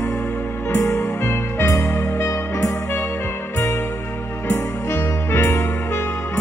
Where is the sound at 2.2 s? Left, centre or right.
Left.